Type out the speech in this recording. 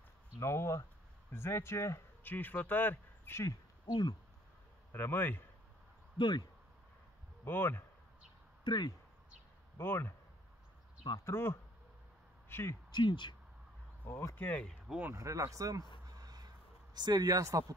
9, 10, 5 flotări și 1. Rămâi. 2. Bun. 3. Bun. 4 și 5. Ok, bun, relaxăm. Seria asta.